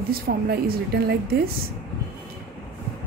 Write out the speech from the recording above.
This formula is written like this.